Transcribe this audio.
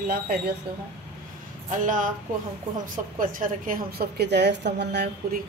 अल्लाह खैरियत से हूँ। अल्लाह आपको, हमको, हम सबको अच्छा रखे, हम सब के जायज़ तमन्नाएँ पूरी।